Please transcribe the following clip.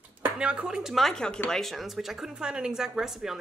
Now, according to my calculations, which I couldn't find an exact recipe on